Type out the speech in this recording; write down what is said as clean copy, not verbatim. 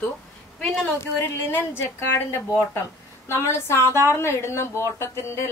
പിന്നെ നോക്കി ഒരു ലിനൻ ജക്കാർഡിന്റെ ബോട്ടം. നമ്മൾ സാധാരണ ഇടുന്ന ബോട്ടത്തിന്റെ